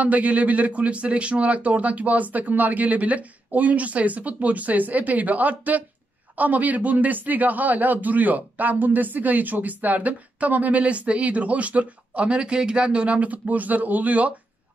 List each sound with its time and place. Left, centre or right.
0.0 s speech: right